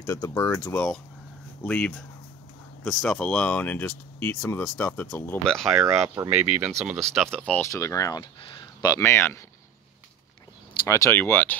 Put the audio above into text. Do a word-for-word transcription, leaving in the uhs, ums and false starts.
That the birds will leave the stuff alone and just eat some of the stuff that's a little bit higher up, or maybe even some of the stuff that falls to the ground. But man, I tell you what,